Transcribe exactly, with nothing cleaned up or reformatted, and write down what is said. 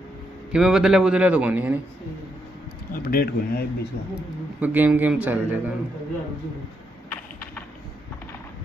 कि मैं बदला बदला तो कौन है नहीं। अपडेट को है बीच का। वो गेम गेम चल जाएगा।